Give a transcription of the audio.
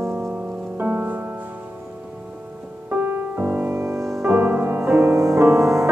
(no speech)